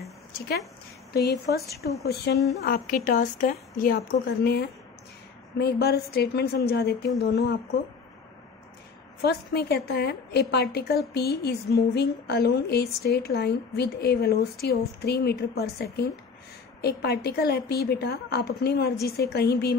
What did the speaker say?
ठीक है, तो ये first to question आपके टास्क है, ये आपको करने हैं। मैं एक बार स्टेटमेंट समझा देती हूँ दोनों आपको। फर्स्ट में कहता है a particle P is moving along a straight line with a velocity of 3 metre per second. एक पार्टिकल है P बेटा, आप अपनी मर्जी से कहीं भी।